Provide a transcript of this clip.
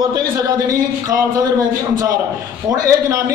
تے وی سزا دینی سی خالصہ دے روایتی انوسار۔ ہن ایہہ زنانی۔